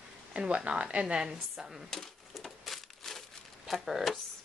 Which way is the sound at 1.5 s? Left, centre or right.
Centre.